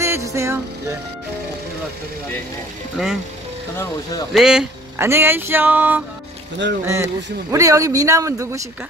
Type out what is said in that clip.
주세요. 예. 네. 그날 오셔요. 네. 안녕히 가십시오. 그날 네. 오시면 우리 여기 미남은 누구실까?